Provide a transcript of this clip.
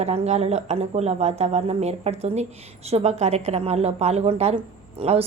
రంగాలలో అనుకూల వాతావరణం ఏర్పడుతుంది. శుభ కార్యక్రమాల్లో పాల్గొంటారు.